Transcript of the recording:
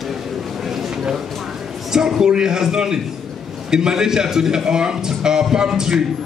South Korea has done it. In Malaysia today, our palm tree.